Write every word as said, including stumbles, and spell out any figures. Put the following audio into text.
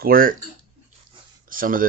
Squirt some of the.